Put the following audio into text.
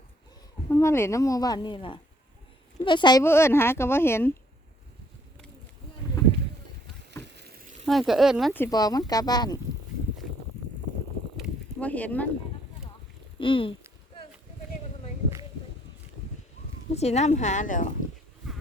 มันมาเล่นน้ำหมู่บ้านนี่ล่ะมันไปใส่บ่เอิ้นหาก็บ่เห็น มันก็เอิ้นมันสิบอกมันกลับบ้าน บ่เห็นมัน มันสินำหาแล้ว